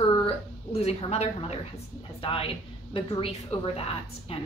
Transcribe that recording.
Her losing her mother, her mother has died, the grief over that, and